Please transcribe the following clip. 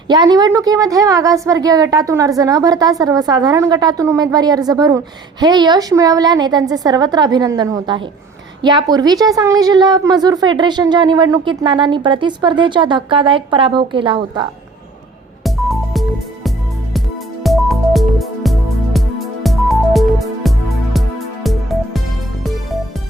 या निवडणुकीमध्ये मागासवर्गीय गटातून अर्ज न भरता सर्वसाधारण गटातून उमेदवारी अर्ज भरून हे यश मिळवल्याने त्यांचे सर्वत्र अभिनंदन होत आहे. यापूर्वीच्या सांगली जिल्हा मजूर फेडरेशनच्या निवडणुकीत नानांनी प्रतिस्पर्धेचा धक्कादायक पराभव केला होता.